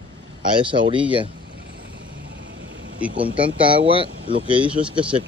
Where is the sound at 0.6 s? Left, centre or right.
Right.